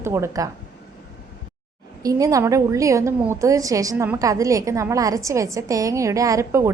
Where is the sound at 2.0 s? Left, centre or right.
Centre.